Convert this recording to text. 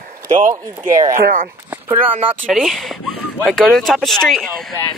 Don't you dare. Put it on. Put it on, not too ready. All right, go to the top of the street.